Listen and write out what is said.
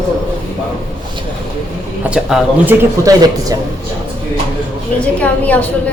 করব। আচ্ছা, নিজেকে কোথায় দেখতে চান? নিজেকে আমি আসলে।